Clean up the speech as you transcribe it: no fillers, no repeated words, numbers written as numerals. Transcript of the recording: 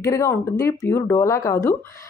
దగ్గరగా ఉంటుంది, ప్యూర్ డోలా కాదు.